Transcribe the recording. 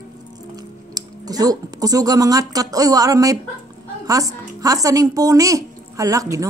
Kusuga mangatkat oy, wa ra may hasaning puni. Halak Ginoo.